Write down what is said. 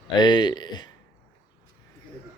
Ay.